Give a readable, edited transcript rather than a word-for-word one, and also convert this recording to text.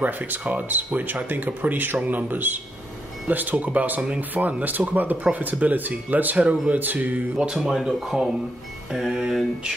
Graphics cards, which I think are pretty strong numbers. Let's talk about something fun. Let's talk about the profitability. Let's head over to whattomine.com and